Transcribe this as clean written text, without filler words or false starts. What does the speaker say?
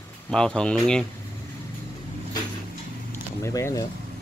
Bao thuần luôn nha. Còn mấy bé nữa.